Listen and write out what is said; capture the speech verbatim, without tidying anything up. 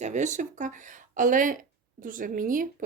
Вишивка, але дуже мені.